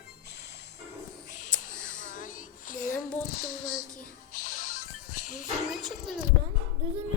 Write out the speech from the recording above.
Neden bottur belki? Siz ne çıktınız lan? Dedim.